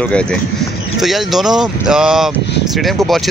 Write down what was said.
गए थे। तो यार दोनों स्टेडियम को बहुत अच्छी।